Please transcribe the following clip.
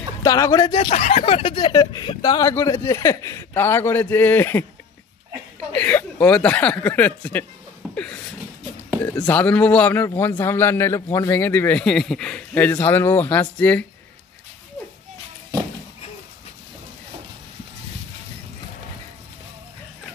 তাড়া করেছে, তাড়া করেছে, তাড়া করেছে, তাড়া করেছে, ও তাড়া করেছে। সাধনবাবু আপনার ফোন সামলান, নইলে ফোন ভেঙে দিবে। এই যে সাধনবাবু হাসছে।